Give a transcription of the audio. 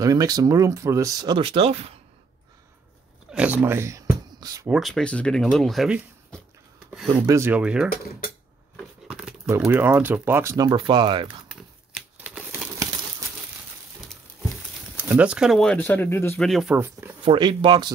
Let me make some room for this other stuff, as my workspace is getting a little heavy, a little busy over here. But we're on to box number 5. And that's kind of why I decided to do this video for 8 boxes.